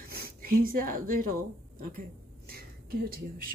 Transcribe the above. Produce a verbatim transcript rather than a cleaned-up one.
He's that little. Okay, get it together.